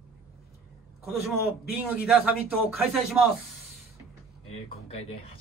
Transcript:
今年もビーイングギターサミットを開催します。今回で。